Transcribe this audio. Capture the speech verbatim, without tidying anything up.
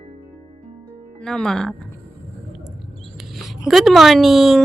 না মা, good morning.